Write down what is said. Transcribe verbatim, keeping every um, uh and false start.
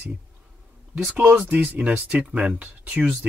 Disclosed this in a statement Tuesday.